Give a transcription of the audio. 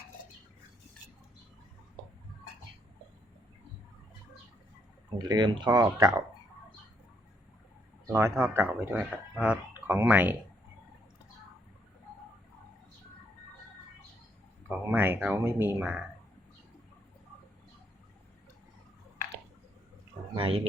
ลืมท่อเก่า ร้อยท่อเก่าไปด้วยครับเพราะของใหม่ เขาไม่มีมา ของใหม่